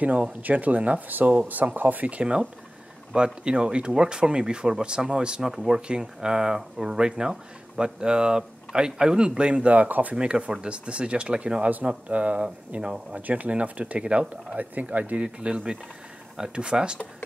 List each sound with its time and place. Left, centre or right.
0.0 s speech: right
3.4 s speech: right
9.8 s speech: right
10.1 s speech: right
14.6 s speech: right
15.2 s speech: right